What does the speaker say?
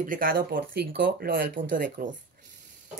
Multiplicado por 5 lo del punto de cruz.